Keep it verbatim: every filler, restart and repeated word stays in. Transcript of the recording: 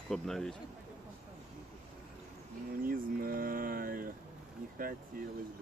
Обновить. Ну не знаю, не хотелось бы.